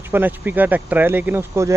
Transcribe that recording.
55 HP का tractor है, लेकिन उसको जो